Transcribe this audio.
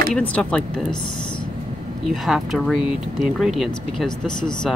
Even stuff like this, you have to read the ingredients because this is